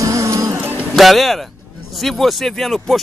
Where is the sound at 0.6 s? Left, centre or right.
Right.